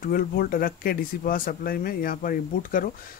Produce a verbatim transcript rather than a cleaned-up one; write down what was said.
बारह वोल्ट रख के DC power supply में यहाँ पर इनपुट करो।